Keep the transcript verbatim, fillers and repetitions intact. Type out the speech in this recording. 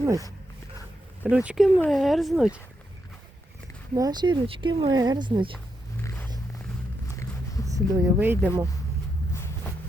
Ручки мерзнуть. Наші ручки мерзнуть. Сюди вийдемо.